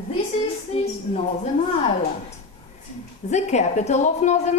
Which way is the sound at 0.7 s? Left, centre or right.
Centre.